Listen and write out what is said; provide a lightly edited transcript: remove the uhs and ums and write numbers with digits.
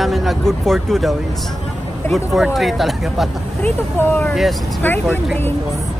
Namin na good for 2 daw. It's good for 3 talaga pala. 3 to 4. Yes, it's good for 3 to 4.